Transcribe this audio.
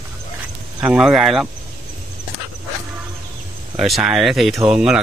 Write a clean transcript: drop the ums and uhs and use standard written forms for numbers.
Thân nó gai lắm. Rồi xài thì thường là.